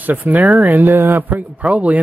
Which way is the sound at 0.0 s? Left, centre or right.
Right.